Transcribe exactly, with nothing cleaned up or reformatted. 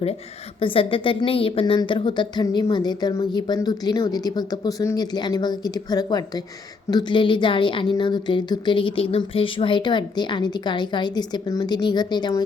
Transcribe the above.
पण सध्या तरी नाही आहे, पण नंतर होतात थंडीमध्ये. तर मग ही पण धुतली नव्हती, ती फक्त पुसून घेतली आणि बघा किती फरक वाटतोय धुतलेली जाळी आणि न धुतलेली. धुतलेली किती एकदम फ्रेश व्हाईट वाटते आणि ती काळी काळी दिसते, पण मग ती निघत नाही, त्यामुळे.